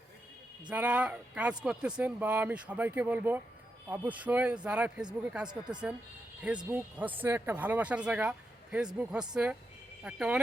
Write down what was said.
যারা কাজ করতেছেন বা আমি সবাইকে বলবো, অবশ্যই যারা ফেসবুকে কাজ করতেছেন, ফেসবুক হচ্ছে একটা ভালোবাসার জায়গা, ফেসবুক হচ্ছে একটা অনেক।